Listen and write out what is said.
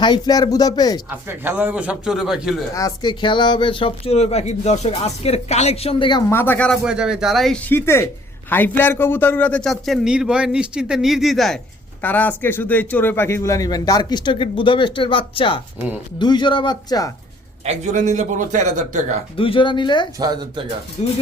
High flyer Budapest. আজকে খেলা হবে সব চোরে পাখি লয়ে। আজকে খেলা হবে সব চোরে পাখি। দর্শক, আজকের কালেকশন দেখে মাথা খারাপ হয়ে যাবে। যারা এই শীতে হাই ফ্লায়ার কবুতর উড়াতে চাচ্ছেন নির্ভয়ে, নিশ্চিন্তে, নির্দ্বিধায়, তারা আজকে শুধু এই চোরে পাখিগুলা নেবেন। ডার্ক স্টকেট বুদাপেস্টের বাচ্চা, দুই জোড়া বাচ্চা। এক জোড়া নিলে পড়বো 4000 টাকা। দুই জোড়া নিলে 6000 টাকা। দুই।